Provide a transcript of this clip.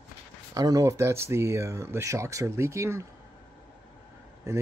I don't know if that's the shocks are leaking and